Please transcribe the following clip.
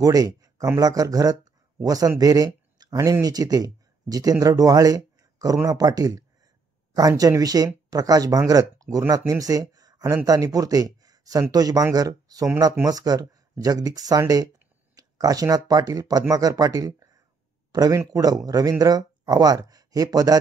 गोडे, कमलाकर घरत, वसंत भेरे, अनिल निचिते, जितेंद्र डोहाळे, करुणा पाटील, कांचन विशे, प्रकाश भांगरत, गुरुनाथ निमसे, अनंता निपुर्ते, संतोष बांगर, सोमनाथ मस्कर, जगदीश सांडे, काशीनाथ पाटील, पद्माकर पाटील, प्रवीण कुडव, रवींद्र आवार हे.